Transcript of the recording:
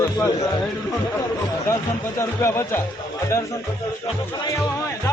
1850 રૂપિયા 50, 1850 રૂપિયા.